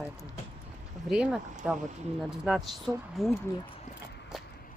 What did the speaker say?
Это время, когда вот именно 12 часов, будни.